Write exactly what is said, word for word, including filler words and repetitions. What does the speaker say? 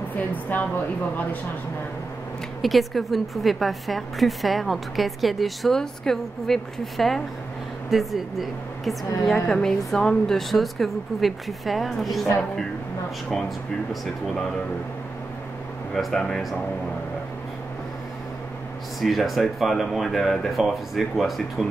Au fil du temps, on va, il va y avoir des changements. Et qu'est-ce que vous ne pouvez pas faire, plus faire en tout cas? Est-ce qu'il y a des choses que vous pouvez plus faire? Des, des- Qu'est-ce qu'il y a comme exemple de choses que vous pouvez plus faire? Je sors plus, Non. je conduis plus parce que c'est trop dangereux. Je reste à la maison. euh, si j'essaie de faire le moins de- d'efforts physiques ou essayer de trop.